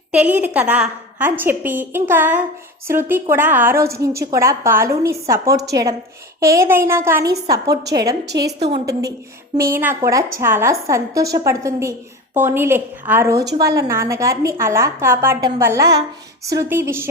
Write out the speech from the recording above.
తెలియదు కదా అని చెప్పి ఇంకా శృతి కూడా ఆ రోజు నుంచి కూడా బాలుని సపోర్ట్ చేయడం, ఏదైనా కానీ సపోర్ట్ చేయడం చేస్తూ ఉంటుంది. మీనా కూడా చాలా సంతోషపడుతుంది. పోనీలే, ఆ రోజు వాళ్ళ నాన్నగారిని అలా కాపాడడం వల్ల శృతి విషయం.